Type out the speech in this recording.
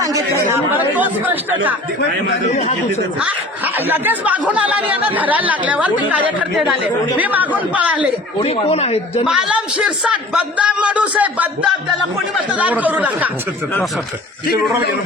सांगितलं ना, परत तोच प्रश्न का? हा? हा, लगेच मागून आला आणि यांना धरायला लागल्यावर ते कार्यकर्ते झाले, मी मागून पळाले. ते कोण आहेत? बालम शिरसाट बदनाम माणूस आहे, बदनाम. त्याला कोणी मतदान करू नका.